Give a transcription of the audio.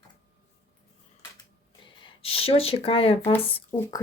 Що чекає вас у